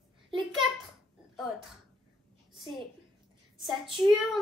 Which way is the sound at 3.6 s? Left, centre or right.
Centre.